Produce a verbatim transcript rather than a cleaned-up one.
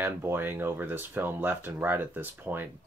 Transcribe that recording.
Fanboying over this film left and right at this point.